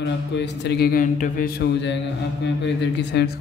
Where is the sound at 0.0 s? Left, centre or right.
Left.